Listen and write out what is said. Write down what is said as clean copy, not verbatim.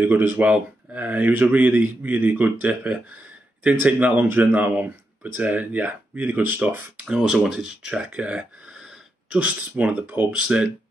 Good as well. It was a really, really good dipper. It didn't take me that long to drink that one, but yeah, really good stuff. I also wanted to check just one of the pubs that